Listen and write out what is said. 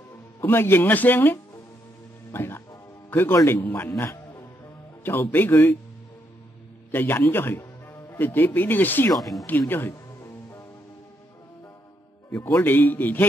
咁啊應一聲呢，弊啦，佢個靈魂啊就俾佢就引咗去，就俾呢個斯羅平叫咗去。如果你哋聽。